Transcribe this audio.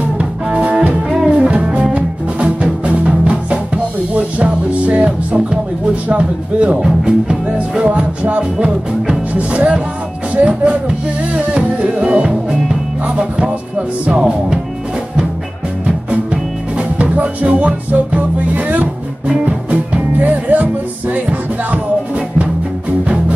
Some call me Wood Chopping Sam, some call me Wood Chopping Bill. Last girl I chopped wood, she said I'll send her the bill. I'm a crosscut saw. Cut your wood so good for you. Can't help but say hot dog.